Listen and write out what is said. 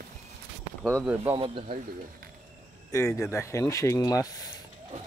এই যে দেখেন শিং মাছ।